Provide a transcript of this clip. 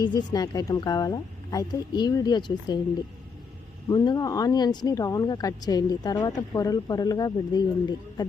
Easy snack item కావాలా? అయితే ఈ వీడియో చూసేయండి. ముందుగా ఆనియన్స్ని రౌండ్గా కట్ చేయండి. తర్వాత పొరలు పొరలుగా విడదీయండి. పెద్ద.